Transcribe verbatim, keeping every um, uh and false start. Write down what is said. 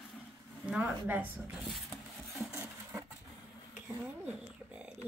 Not the best looking. Come here, buddy.